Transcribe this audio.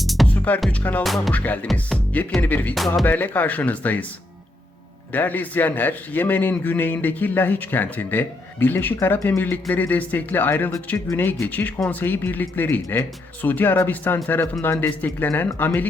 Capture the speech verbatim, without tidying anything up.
Süper Güç kanalına hoş geldiniz. Yepyeni bir video haberle karşınızdayız. Değerli izleyenler, Yemen'in güneyindeki Lahiç kentinde Birleşik Arap Emirlikleri destekli ayrılıkçı Güney Geçiş Konseyi birlikleri ile Suudi Arabistan tarafından desteklenen Ameli